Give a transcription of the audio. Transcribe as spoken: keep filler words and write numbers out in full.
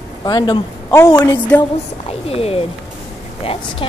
Random. Oh, and it's double-sided. That's kind